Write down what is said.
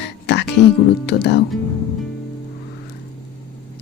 তাকেই গুরুত্ব দাও।